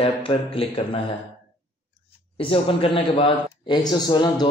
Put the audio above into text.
Tab पर click करना है। इसे ओपन करने के बाद 116 2।